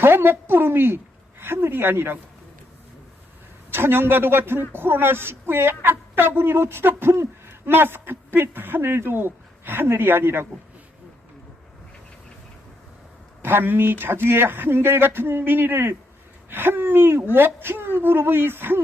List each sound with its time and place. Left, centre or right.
0.0 s a woman's voice: right
3.7 s a woman's voice: right
13.4 s a woman's voice: right